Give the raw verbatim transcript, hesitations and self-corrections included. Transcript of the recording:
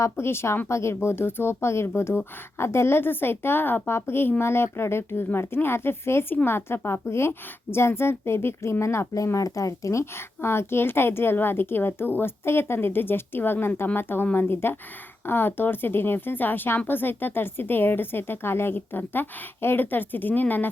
ಪಾಪುಗೆ ಶಾಂಪ್ ಆಗಿರ್ಬೋದು, ಸೋಪ್ ಆಗಿರ್ಬೋದು, ಅದೆಲ್ಲದೂ ಸಹಿತ ಪಾಪುಗೆ ಹಿಮಾಲಯ ಪ್ರಾಡಕ್ಟ್ ಯೂಸ್ ಮಾಡ್ತೀನಿ. ಆದರೆ ಫೇಸಿಗೆ ಮಾತ್ರ ಪಾಪುಗೆ ಜಾನ್ಸನ್ಸ್ ಬೇಬಿ ಕ್ರೀಮನ್ನು ಅಪ್ಲೈ ಮಾಡ್ತಾ ಇರ್ತೀನಿ. ಕೇಳ್ತಾ ಇದ್ರಿ ಅಲ್ವಾ, ಅದಕ್ಕೆ ಇವತ್ತು ಹೊಸ್ದಾಗೆ ತಂದಿದ್ದು. ಜಸ್ಟ್ ಇವಾಗ ನನ್ನ ತಮ್ಮ ತೊಗೊಂಬಂದಿದ್ದ, ತೋರಿಸಿದ್ದೀನಿ ಫ್ರೆಂಡ್ಸ್. ಆ ಶಾಂಪು ಸಹಿತ ತರಿಸಿದ್ದೆ, ಎರಡು ಸಹಿತ ಖಾಲಿಯಾಗಿತ್ತು ಅಂತ ಎರಡು ತರಿಸಿದ್ದೀನಿ. ನನ್ನ.